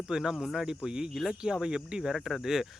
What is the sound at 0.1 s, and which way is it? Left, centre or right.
Speech, centre.